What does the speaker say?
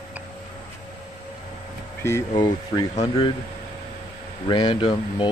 P0300 random